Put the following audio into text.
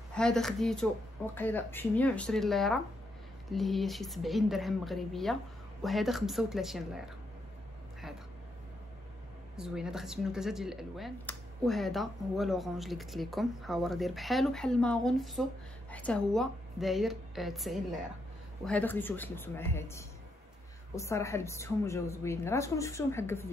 هذا خديته وقيله بشي 120 ليرة اللي هي شي 70 درهم مغربية، وهذا 35 ليرة. هذا زوين، هذا خديت منه ثلاثة ديال الألوان. وهذا هو l'orange اللي قلت لكم، ها هو راه داير بحالو بحال ال marron نفسه، حتى هو داير 90 ليرة. وهذا خديته باش نلبسو مع هادي، والصراحة لبستهم وجاو زوين، راه تكونوا شفتوهم حقا في.